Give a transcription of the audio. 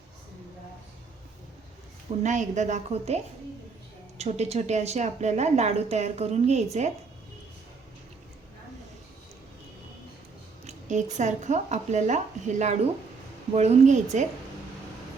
पुन्हा एकदा दाखवते. छोटे छोटे असे आपल्याला लाडू तयार करून घ्यायचे आहेत. एकसारखं आपल्याला हे लाडू वळून घ्यायचे आहेत.